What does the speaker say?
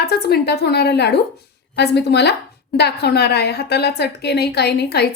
5च मिनिटात होणारा लाडू आज मी तुम्हाला दाखवणार आहे. हाताला चटके नाही, काही नाही, काहीच.